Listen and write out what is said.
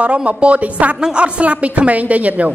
រមពោធិសត្វហ្នឹងអត់ស្លាប់ពីក្មេងទេញាតិញោម។